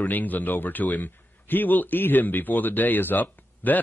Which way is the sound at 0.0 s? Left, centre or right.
Left.